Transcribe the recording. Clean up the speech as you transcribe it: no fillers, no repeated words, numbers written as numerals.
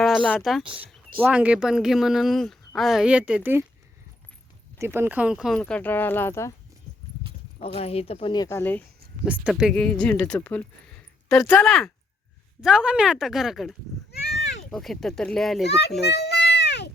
आला आता. वांगे पण घे म्हणून येते ती, ती पण खाऊन खाऊन कटाळा आला आता. बघा, इथं पण एक आले मस्तपैकी झेंडूचं फुल. तर चला, जाऊ का मी आता घराकडं? ओके, तर लय आले ते फुलं.